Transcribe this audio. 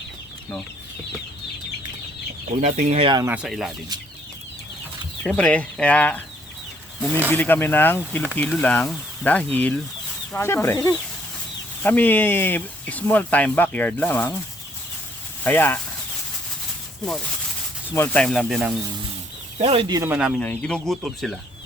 No? Huwag nating hayaang nasa ilalim. Siyempre, kaya bumibili kami ng kilo-kilo lang dahil siyempre, kami small time backyard lamang. Kaya Small. Small time lang din ang, pero hindi naman namin yan ginugutom sila.